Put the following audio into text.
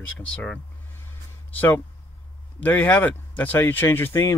Is concerned. So there you have it. That's how you change your theme.